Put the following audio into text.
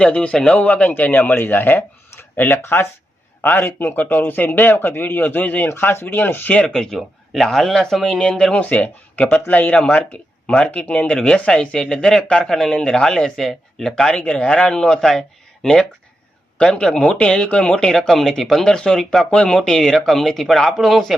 દિવસે 9 વાગ્યાને ત્યાં મળી જાય. એટલે ખાસ આ રીતનું કટોરું છે. બે વખત વિડીયો જોઈ જોઈને ખાસ વિડીયોને શેર કરજો. એટલે હાલના સમયની અંદર શું છે કે પતલા હીરા માર્કેટની અંદર વેચાય છે, એટલે દરેક કારખાનાની અંદર હાલે છે, એટલે કારીગર હેરાન ન થાય. ને એક કેમ કે મોટી એવી કોઈ મોટી રકમ નથી, 1500 રૂપિયા કોઈ મોટી એવી રકમ નથી, પણ આપણું શું છે?